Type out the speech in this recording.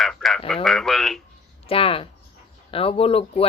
ครับ ครับ เอา ไปเบิ่ง จ้า เอา บ่รบกว